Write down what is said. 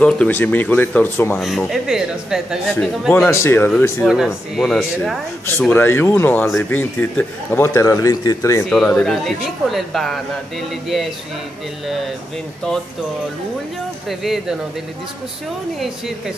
Torto mi sembra Nicoletta Orsomanno. È vero, aspetta, mi metto Sì. come lei. Buonasera, dovresti dire buonasera. Su Rai 1 alle 20, una volta era alle 20:30, ora alle 20. Le edicole Elbana delle 10 del 28 luglio prevedono delle discussioni circa i